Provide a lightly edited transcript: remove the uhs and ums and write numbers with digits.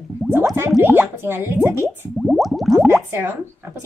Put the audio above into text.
So what I'm doing, I'm putting a little bit of that serum. I'm putting